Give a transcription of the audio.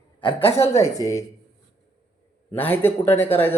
अरे कशाला जायचे? नाही ते कुठाने करायचं.